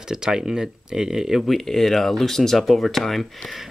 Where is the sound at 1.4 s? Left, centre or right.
Centre.